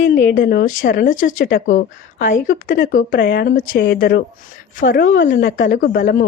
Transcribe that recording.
నీడను శరణుచొచ్చుటకు ఐగుప్తునకు ప్రయాణము చేయుదురు. ఫరో వలన కలుగు బలము.